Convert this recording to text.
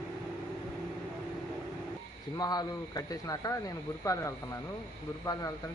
Cinema hall కట్టేసినాక నేను బుర్రిపాలెం వెళ్తున్నాను. బుర్రిపాలెం వెళ్తాను.